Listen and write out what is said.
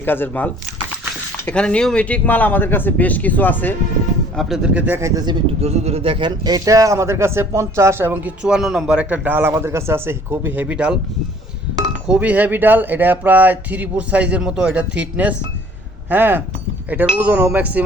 কাজের মাল। এখানে নিউমেটিক মাল আমাদের কাছে বেশ কিছু আছে, আপনাদেরকে দেখাইতেছি, একটু ধৈর্য ধরে দেখেন। এটা আমাদের কাছে 50 এবং কি 54 নম্বর একটা ডাল আমাদের কাছে আছে, খুবই হেভি ডাল, খুবই হেভি ডাল। এটা প্রায় 3-4 সাইজের মতো এটা থিকনেস। হ্যাঁ, এটার ওজনও ম্যাক্সিমাম।